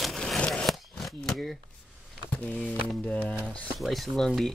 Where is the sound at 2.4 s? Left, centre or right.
Left.